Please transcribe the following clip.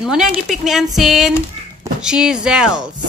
Mo ni ang gipik ni Ansin, Cheezels.